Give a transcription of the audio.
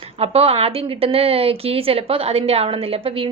അപ്പോൾ ആദ്യം കിട്ടുന്ന കീ ചിലപ്പോൾ അതിന്റെ ആവണമെന്നില്ല. അപ്പോൾ.